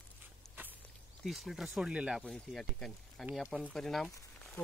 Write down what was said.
30 litre सोडलेलं आहे आपण इथे या ठिकाणी आणि आपण परिणाम.